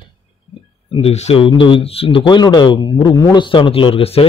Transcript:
இந்த கோயிலோட மூலஸ்தானத்தில் இருக்க சிலை.